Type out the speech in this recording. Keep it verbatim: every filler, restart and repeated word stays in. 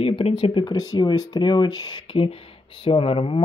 И, в принципе, красивые стрелочки, все нормально.